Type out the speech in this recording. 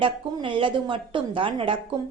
நடக்கும், நல்லது மட்டும்தான் நடக்கும்.